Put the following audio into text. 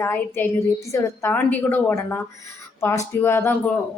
1500 எபிசோடை தாண்டி கூட ஓடலாம். பாசிட்டிவாக தான்.